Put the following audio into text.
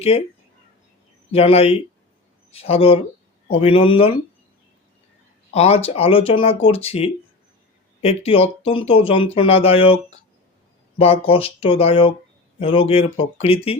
জানাই সাদর অভিনন্দন। আজ আলোচনা করছি একটি অত্যন্ত যন্ত্রণাদায়ক বা কষ্টদায়ক রোগের প্রকৃতি।